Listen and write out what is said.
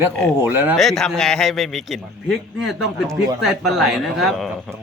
เรียกโอ้โหแล้วนะ เอ๊ะทำไงให้ไม่มีกลิ่น พริกเนี่ยต้องเป็นพริกไส้ปลาไหลนะครับ อ๋อ